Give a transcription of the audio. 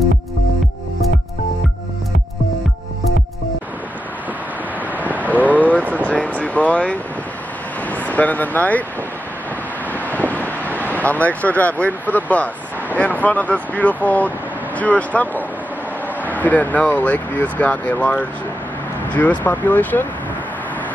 Oh, it's a Jamesy boy. Spending the night on Lakeshore Drive, waiting for the bus in front of this beautiful Jewish temple. If you didn't know, Lakeview's got a large Jewish population.